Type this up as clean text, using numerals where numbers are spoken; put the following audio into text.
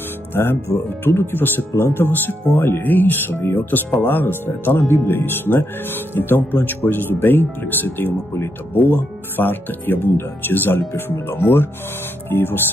Tá? Tudo que você planta, você colhe. É isso. Em outras palavras, está na Bíblia isso, né? Então plante coisas do bem para que você tenha uma colheita boa, farta e abundante. Exale o perfume do amor e você